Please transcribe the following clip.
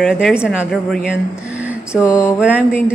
There is another version. So what I'm going to